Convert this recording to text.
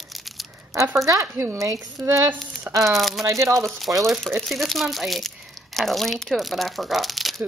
I forgot who makes this. When I did all the spoilers for Etsy this month, I had a link to it, but I forgot who